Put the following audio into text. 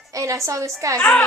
And I saw this guy.